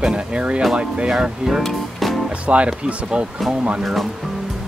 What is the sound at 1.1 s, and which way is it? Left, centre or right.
Speech, centre.